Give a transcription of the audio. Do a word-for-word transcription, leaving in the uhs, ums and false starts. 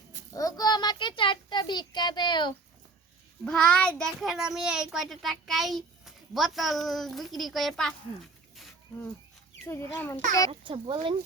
ওগো, আমাকে চারটা ভিক্ষা দেও। ভাই, দেখেন, আমি এই কয়টা টাকাই বোতল বিক্রি করে পাচ্ছি। আচ্ছা, বলেন।